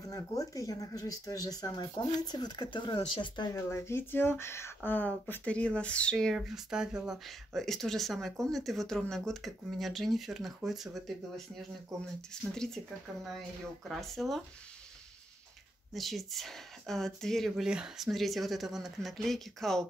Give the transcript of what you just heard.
На год, и я нахожусь в той же самой комнате, вот которую сейчас ставила видео, повторила с share, поставила из той же самой комнаты, вот ровно год, как у меня Дженнифер находится в этой белоснежной комнате. Смотрите, как она ее украсила. Значит, двери были, смотрите, вот это вон наклейки, cow.